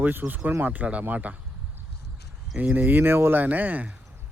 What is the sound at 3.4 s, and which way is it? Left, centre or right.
Speech, right.